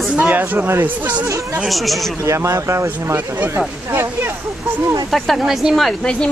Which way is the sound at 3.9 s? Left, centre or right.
Right.